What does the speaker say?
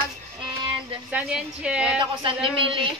And Sunny and Jeff. Meron ako Sandy Mili.